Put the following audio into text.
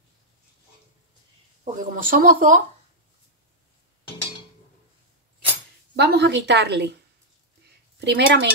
Porque como somos dos, vamos a quitarle primeramente.